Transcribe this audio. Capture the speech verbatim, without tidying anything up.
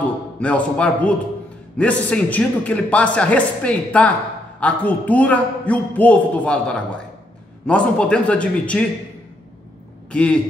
Nelson Barbudo, nesse sentido que ele passe a respeitar a cultura e o povo do Vale do Araguaia. Nós não podemos admitir que